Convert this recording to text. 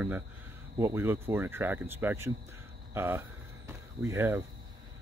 What we look for in a track inspection. We have